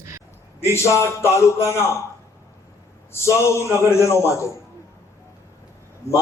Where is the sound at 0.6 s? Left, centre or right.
Left.